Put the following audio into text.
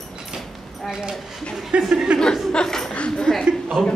I got it. Okay. Oh.